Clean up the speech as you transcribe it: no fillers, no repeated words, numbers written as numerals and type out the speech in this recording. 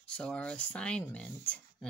So our assignment,